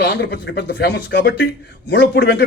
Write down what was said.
ఆంధ్రపత్రిక పెద్ద ఫేమస్ కాబట్టి ముళ్ళపూడి వెంకట.